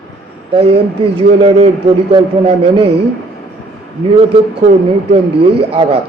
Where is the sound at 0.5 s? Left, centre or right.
Right.